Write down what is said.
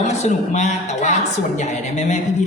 มันสนุกมากแต่ว่าส่วนใหญ่เนี่ยแม่แม่พี่ๆ